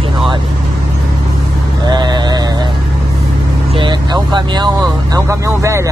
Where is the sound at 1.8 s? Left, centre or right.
Centre.